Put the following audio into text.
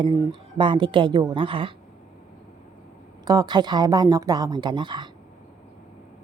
เป็นบ้านที่แกอยู่นะคะ ก็คล้ายๆบ้านน็อกดาวน์เหมือนกันนะคะ